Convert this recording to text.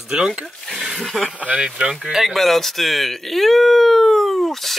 Dronken? Ik ben niet dronken. Ik ben aan het sturen. Joe.